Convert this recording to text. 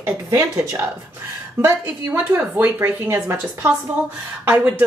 Advantage of. But if you want to avoid breaking as much as possible, I would